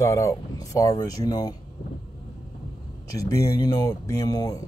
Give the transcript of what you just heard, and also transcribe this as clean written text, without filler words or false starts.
Shout out as far as, you know, just being, you know, being more